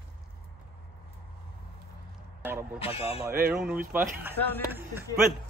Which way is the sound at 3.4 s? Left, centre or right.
Centre.